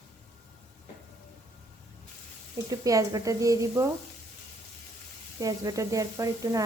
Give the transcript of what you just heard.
একটু পেঁয়াজ বাটা দিয়ে দিব। পেঁয়াজ বাটা দেওয়ার পর একটু।